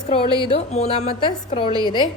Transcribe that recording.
Scroll ചെയ്തു, മൂന്നാമത്തെ scroll ചെയ്തേ.